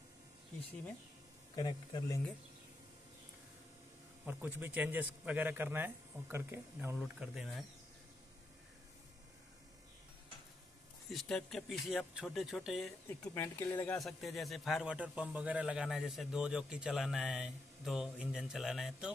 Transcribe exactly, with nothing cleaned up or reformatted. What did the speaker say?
PC में connect कर लेंगे और कुछ भी चेंजेस वगैरह करना है और करके डाउनलोड कर देना है। इस टाइप के पीसी आप छोटे छोटे इक्विपमेंट के लिए लगा सकते हैं, जैसे fire water pump वगैरह लगाना है, जैसे दो जॉकी चलाना है, दो इंजन चलाना है तो।